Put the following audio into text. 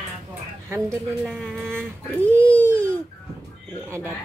Alhamdulillah. Ih, ini ada.